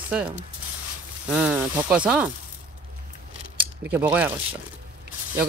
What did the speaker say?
덮어서 이렇게 먹어야겠어.